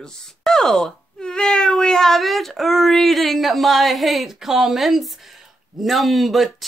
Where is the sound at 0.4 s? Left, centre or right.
Centre.